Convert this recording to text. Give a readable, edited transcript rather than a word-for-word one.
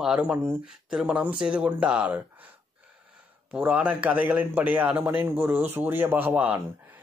அனுமன் திருமணம் செய்து கொண்டார். புராண கதைகளின்படி அனுமனின் குரு சூரிய பகவான்.